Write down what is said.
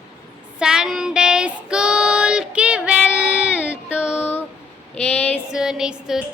Sunday స్కూల్కి వెళ్తూ యేసుని స్తుతి.